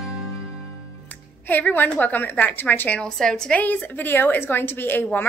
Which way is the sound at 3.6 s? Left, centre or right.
Left.